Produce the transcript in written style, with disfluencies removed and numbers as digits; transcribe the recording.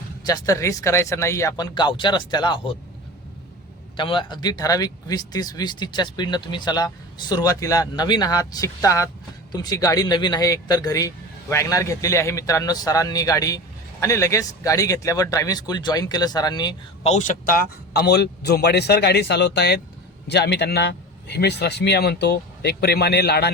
जास्त रेस करायचं नाही, आपण गावच्या रस्त्याला आहोत, त्यामुळे अगदी ठराविक 20-30, 20-30च्या स्पीडनं तुम्ही चला. सुरुवातीला नवीन आहात, शिकता आहात, तुमची गाडी नवीन आहे, एकतर घरी वॅगनार घेतलेली आहे मित्रांनो सरांनी गाडी आणि लगेच गाडी घेतल्यावर driving school join केलं सरांनी. पाहू शकता, अमोल झोंबाडे सर गाडी चालवत आहेत, जे आम्ही त्यांना हिमेश रश्मिया म्हणतो एक प्रेमाने, लाडाने.